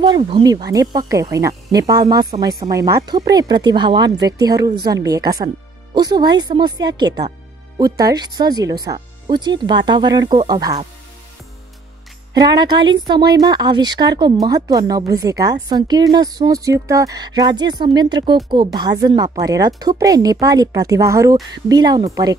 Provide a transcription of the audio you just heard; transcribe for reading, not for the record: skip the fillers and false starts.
भूमि भने पक्कै होइन। नेपालमा समय समयमा थुप्रै प्रतिभावान व्यक्तिहरू जन्मिएका छन्। उसो भए समस्या के त? उत्तर सजिलो छ, उचित वातावरणको अभाव। राणाकालीन समयमा आविष्कारको महत्व नबुझेका संकीर्ण सोचयुक्त राज्य संयन्त्रको कोपभाजनमा परेर थुप्रै नेपाली प्रतिभाहरू बिलाउनु परेका।